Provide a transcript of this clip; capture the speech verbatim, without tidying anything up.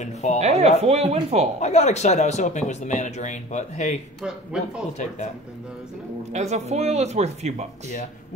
Windfall. I got, Hey, a foil Windfall. I got excited. I was hoping it was the Mana Drain, but hey, But Windfall's we'll, we'll take that. worth something, though, isn't it? As a foil, it's worth a few bucks. Yeah.